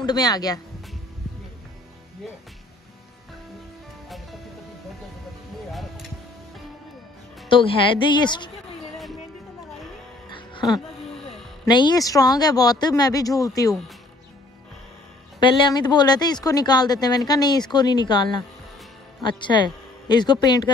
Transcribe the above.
में आ गया। तो है दे ये। हाँ नहीं ये स्ट्रांग है बहुत, मैं भी झूलती हूँ। पहले अमित बोल रहे थे इसको निकाल देते हैं, मैंने कहा नहीं इसको नहीं निकालना, अच्छा है इसको पेंट कर।